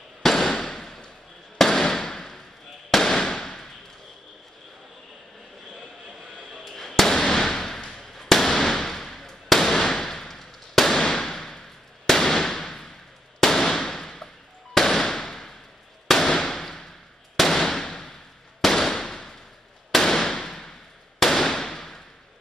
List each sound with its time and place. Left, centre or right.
0.2 s fireworks: centre
0.6 s a sound: centre
2.9 s fireworks: centre
6.7 s fireworks: centre
9.5 s firecracker: centre
11.0 s fireworks: centre
12.1 s firecracker: centre
13.4 s fireworks: centre
16.3 s firecracker: centre
20.3 s a sound: centre
21.2 s firecracker: centre